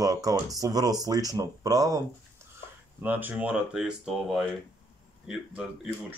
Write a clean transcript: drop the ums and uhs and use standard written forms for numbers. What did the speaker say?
Kao vrlo slično pravom. Znači, morate isto da izvući.